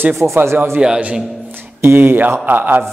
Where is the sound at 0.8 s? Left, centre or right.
Right.